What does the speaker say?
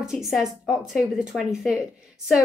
It says October the 23rd. So